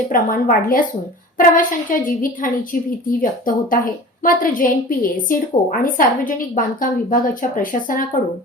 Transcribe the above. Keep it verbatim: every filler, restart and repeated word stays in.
प्रमाण वाढले असून प्रवाशांच्या जीवितहानीची भीती व्यक्त होत आहे. मात्र जेएनपीए, सिडको आणि सार्वजनिक बांधकाम विभागाच्या प्रशासनाकडून.